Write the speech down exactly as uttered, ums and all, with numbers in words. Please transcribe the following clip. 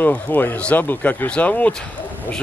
Ой, забыл, как ее зовут.